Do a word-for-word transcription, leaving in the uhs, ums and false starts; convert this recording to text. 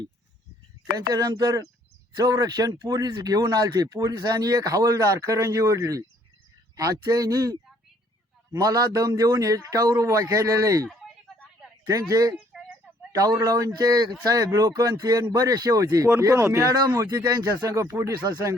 त्यांच्यानंतर संरक्षण पोलीस घेऊन आलते, पोलीस आणि एक हवालदार करंजीवरली, आणि त्यांनी मला दम देऊन हे टावर उभा केलेलं आहे. त्यांचे टावर लावूनचे साहेब लोक ते बरेचसे होते. एक कोण कोण होते? मॅडम होती त्यांच्या संग, पोलिसासंग.